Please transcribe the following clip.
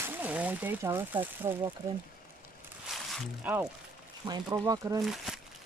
Nu, uite aici, ăsta îți provoacă răni. Au, mai îmi provoacă răni.